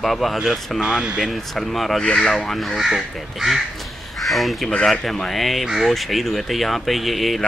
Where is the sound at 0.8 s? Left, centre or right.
Centre.